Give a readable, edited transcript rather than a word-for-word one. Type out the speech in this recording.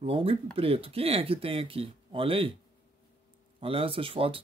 Longo e preto. Quem é que tem aqui? Olha aí. Olha essas fotos.